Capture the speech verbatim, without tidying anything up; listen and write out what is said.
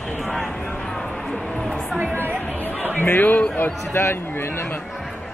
没有呃其他语言的吗？